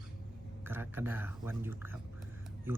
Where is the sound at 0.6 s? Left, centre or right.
Centre.